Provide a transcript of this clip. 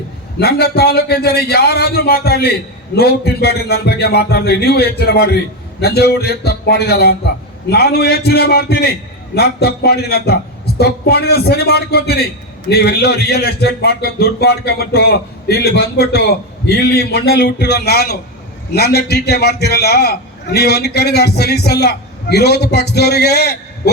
ನನ್ನ ತಾಲೂಕಿನ ಜನ ಯಾರಾದ್ರೂ ಮಾತಾಡ್ಲಿ, ನೋವು ತಿನ್ಬೇಡ್ರಿ. ನನ್ನ ಬಗ್ಗೆ ಮಾತಾಡ್ರಿ, ನೀವು ಯೋಚನೆ ಮಾಡ್ರಿ, ನಂಜೇಗೌಡರು ಏನ್ ತಪ್ಪು ಮಾಡಿದಾರ ಅಂತ. ನಾನು ಯೋಚನೆ ಮಾಡ್ತೀನಿ, ನಾನ್ ತಪ್ಪು ಮಾಡಿದೀನಿ ಅಂತ. ತಪ್ಪು ಮಾಡಿದ್ರೆ ಸರಿ ಮಾಡ್ಕೊಂತೀನಿ. ನೀವೆಲ್ಲೋ ರಿಯಲ್ ಎಸ್ಟೇಟ್ ಮಾಡ್ಕೊಂಡು ದುಡ್ಡು ಮಾಡ್ಕೊಂಬಿಟ್ಟು ಇಲ್ಲಿ ಬಂದ್ಬಿಟ್ಟು ಇಲ್ಲಿ ಮಣ್ಣಲ್ಲಿ ಹುಟ್ಟಿರೋ ನಾನು, ನನ್ನ ಟೀಕೆ ಮಾಡ್ತೀರಲ್ಲ, ನೀವು ಒಂದ್ ಕಡೆ ಅಷ್ಟು ಸಲೀಸಲ್ಲ. ವಿರೋಧ ಪಕ್ಷದವರಿಗೆ.